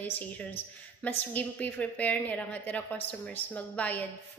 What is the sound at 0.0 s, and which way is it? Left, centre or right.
A woman's voice, centre.